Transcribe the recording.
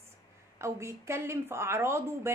أو بيتكلم في اعراضه.